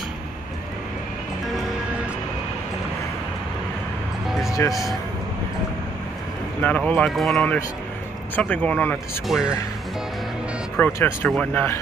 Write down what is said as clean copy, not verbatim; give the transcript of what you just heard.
It's just not a whole lot going on. There's something going on at the square, protest or whatnot.